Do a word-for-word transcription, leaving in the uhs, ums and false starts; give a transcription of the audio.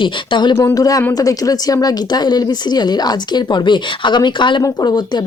তাহলে বন্ধুরা, এমনটা দেখতে চলেছি আমরা গীতা এলএলবি সিরিয়ালের আজকের পর্বে। আগামীকাল এবং পরবর্তী।